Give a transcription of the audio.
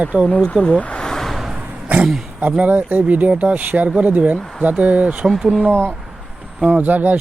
একটা অনুরোধ করব, আপনারা এই ভিডিওটা শেয়ার করে দিবেন, যাতে সম্পূর্ণ জায়গায়।